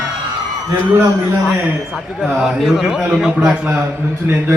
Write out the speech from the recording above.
నేను కూడా మీలానే యువకిరీటాలు ఉన్నప్పుడు అట్లా నుంచి ఎంజాయ్.